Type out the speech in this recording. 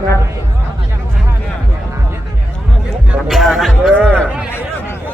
ครับ ขอบคุณครับเออ